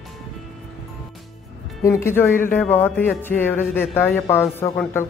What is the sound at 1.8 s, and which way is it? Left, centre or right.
Speech, centre.